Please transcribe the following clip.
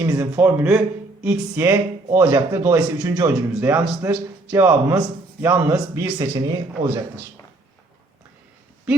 Formülü XY olacaktır. Dolayısıyla üçüncü öncülümüz de yanlıştır. Cevabımız yalnız bir seçeneği olacaktır. Bir